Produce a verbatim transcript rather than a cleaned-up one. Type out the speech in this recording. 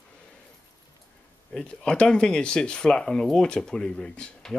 It, I don't think it sits flat on the water, pulley rigs.